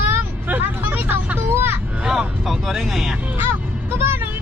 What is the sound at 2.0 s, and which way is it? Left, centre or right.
Speech, centre.